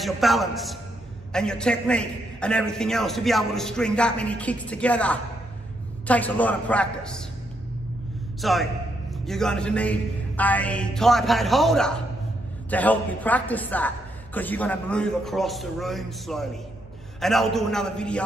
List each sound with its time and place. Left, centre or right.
0.0 s a man's voice: centre
8.4 s a man's voice: centre